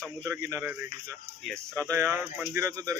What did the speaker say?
समुद्र किनारा आहे रेडीचा. येस. तर आता या मंदिराचं दर्शन.